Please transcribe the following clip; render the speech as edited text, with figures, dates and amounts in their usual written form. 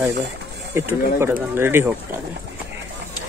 ভাই ভাই একটু করে দেন, রেডি হোক।